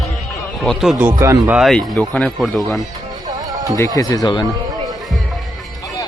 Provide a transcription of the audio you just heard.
কত দোকান ভাই, দোকানের পর দোকান, দেখে শেষ হবে না।